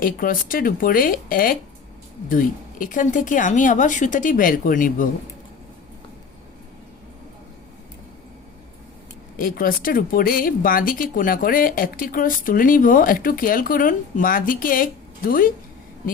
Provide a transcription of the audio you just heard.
এই ক্রসটার উপরে 1 2, এখান থেকে আমি আবার সুতাটি বের করে নিব। এই ক্রসটার উপরে বাঁদিকে কোনা করে একটি ক্রস তুলে নিব। একটু খেয়াল করুন, বাঁদিকে 1 2,